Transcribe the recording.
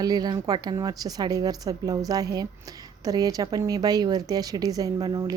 Linen कॉटनवरच्या साडीवरचा blouse आहे. तर याच्या पण मी बाईवरती अशी डिझाईन बनवली.